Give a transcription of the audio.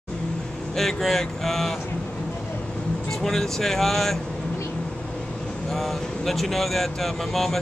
Hey Greg, just wanted to say hi. Let you know that my mama